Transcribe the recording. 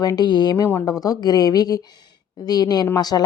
ఏమీ ఉండదు. గ్రేవీ ఇది నేను మసాలా.